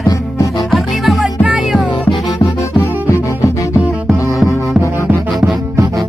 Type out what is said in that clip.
¡Arriba, Huancayo!